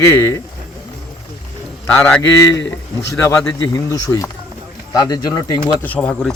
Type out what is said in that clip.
তার আগে মুর্শিদাবাদের যে হিন্দু শহীদ তাদের জন্য টেঙ্গুয়াতে সভা করেছে।